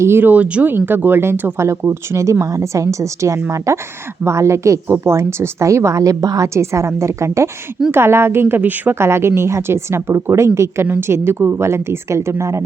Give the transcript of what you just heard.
ఈరోజు ఇంకా గోల్డెన్ సోఫాలో కూర్చునేది మానస్ అండ్ షష్ఠి అనమాట. వాళ్ళకే ఎక్కువ పాయింట్స్ వస్తాయి, వాళ్ళే బాగా చేశారు అందరికంటే. ఇంకా అలాగే ఇంకా విశ్వక్ అలాగే నేహ చేసినప్పుడు కూడా ఇంకా ఇక్కడ నుంచి ఎందుకు వాళ్ళని తీసుకెళ్తున్నారని.